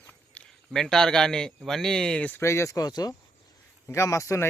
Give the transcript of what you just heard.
Mentor కానీ ఇవన్నీ spray చేసుకోవచ్చు. ఇంకా మస్తు ఉన్నాయి.